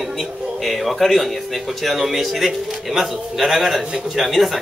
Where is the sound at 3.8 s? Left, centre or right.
Centre.